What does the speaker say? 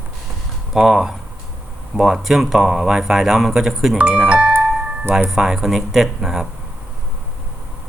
พอบอร์ดเชื่อมต่อ Wi-Fi แล้วมันก็จะขึ้นอย่างนี้นะครับ Wi-Fi connected นะครับ